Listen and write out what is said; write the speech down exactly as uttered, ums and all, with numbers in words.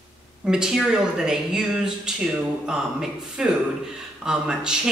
Material that they used to um, make food um, changed.